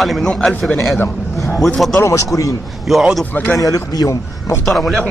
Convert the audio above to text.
لي منهم 1000 بني آدم ويتفضلوا مشكورين يقعدوا في مكان يليق بيهم محترم وليكن.